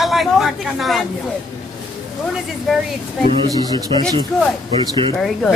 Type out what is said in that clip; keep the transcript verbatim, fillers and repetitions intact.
I like Most expensive. Bruno's is very expensive. Bruno's is expensive. But it's good. But it's good. Very good.